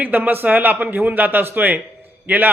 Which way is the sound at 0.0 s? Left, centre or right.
Right.